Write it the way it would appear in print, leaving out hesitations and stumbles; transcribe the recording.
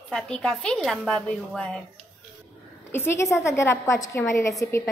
साथ ही काफ़ी लंबा भी हुआ है। इसी के साथ अगर आपको आज की हमारी रेसिपी